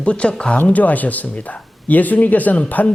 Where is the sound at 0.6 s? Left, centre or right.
Left.